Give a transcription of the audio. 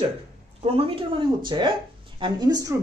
Chronometer মানে হচ্ছে an instrument.